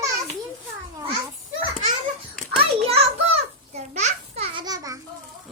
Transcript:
Bin tane var. Bak şu araba. Ay yoğurttur. Bak şu araba.